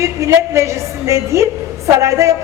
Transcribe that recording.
Büyük Millet Meclisi'nde değil, sarayda.